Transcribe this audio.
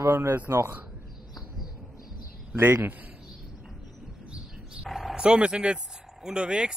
Wollen wir jetzt noch legen. So, wir sind jetzt unterwegs.